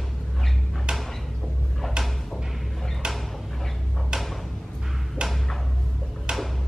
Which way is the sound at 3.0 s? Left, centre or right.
Centre.